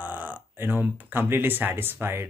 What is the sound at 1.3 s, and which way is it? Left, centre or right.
Speech, right.